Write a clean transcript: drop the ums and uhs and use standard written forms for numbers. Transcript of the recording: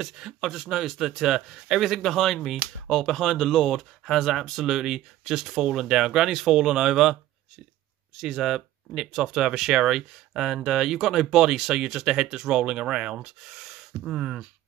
I've just noticed that everything behind me, or behind the Lord, has absolutely just fallen down. Granny's fallen over. She's nipped off to have a sherry, and you've got no body, so you're just a head that's rolling around.